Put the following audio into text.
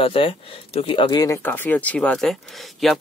आता है, जो कि अगेन एक काफ़ी अच्छी बात है कि आप।